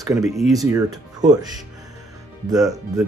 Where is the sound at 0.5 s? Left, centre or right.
Centre.